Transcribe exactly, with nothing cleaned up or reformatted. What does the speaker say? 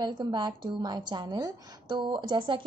Welcome back to my channel. तो जैसा कि